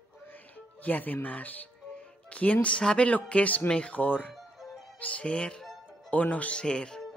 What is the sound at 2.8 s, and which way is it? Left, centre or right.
Speech, centre.